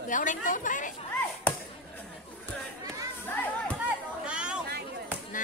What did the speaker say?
Béo đánh tốt phết đấy.